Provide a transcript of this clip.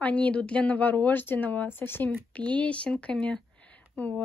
Они идут для новорожденного со всеми песенками. Вот.